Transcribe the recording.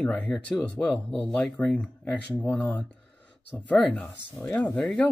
Right here too as well. A little light green action going on. So very nice. So yeah, there you go.